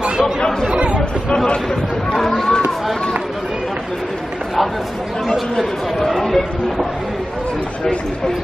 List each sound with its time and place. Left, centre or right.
0.7 s chatter: right
2.1 s a sound: centre
6.0 s chatter: centre